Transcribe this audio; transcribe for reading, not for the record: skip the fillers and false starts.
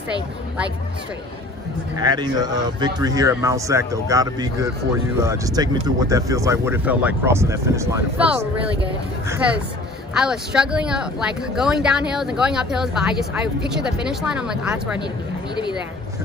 Stay like straight. Adding a victory here at Mount Sacto got to be good for you. Just take me through what that feels like, what it felt like crossing that finish line. It felt really good because I was struggling, like going down hills and going up hills, but I pictured the finish line. I'm like, that's where I need to be. I need to be there.